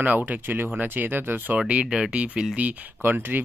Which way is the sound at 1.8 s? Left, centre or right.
Centre.